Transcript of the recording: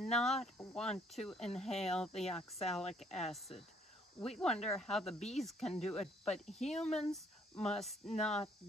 Not want to inhale the oxalic acid. We wonder how the bees can do it, but humans must not.